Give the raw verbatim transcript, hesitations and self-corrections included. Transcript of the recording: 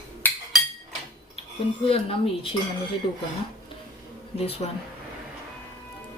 เพื่อนๆน้ำหมีชิมอันนี้ให้ดูก่อนนะ This one.